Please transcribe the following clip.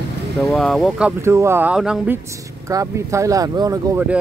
So welcome to Ao Nang Beach, Krabi, Thailand. We want to go over there.